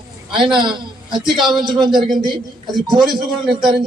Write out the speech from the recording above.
ఆయన హత్య కావించడం జరిగింది. అది పోలీసులు కూడా నిర్ధారించారు.